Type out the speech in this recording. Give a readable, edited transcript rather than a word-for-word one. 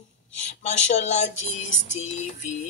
Mashola Gist TV.